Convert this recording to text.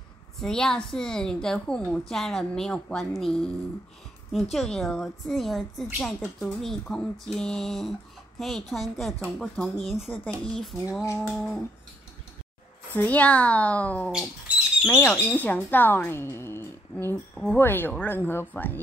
只要是你的父母家人没有管你，你就有自由自在的独立空间，可以穿各种不同颜色的衣服哦。只要没有影响到你，你不会有任何反应。